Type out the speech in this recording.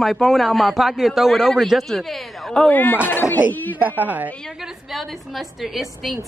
My phone out of my pocket and throw it over just to. Oh my God. You're going to smell this mustard. It stinks.